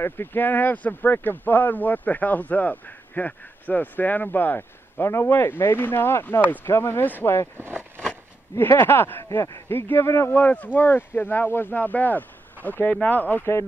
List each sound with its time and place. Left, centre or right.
0.0 s speech: left
9.2 s speech: left
9.7 s speech: left
10.3 s speech: left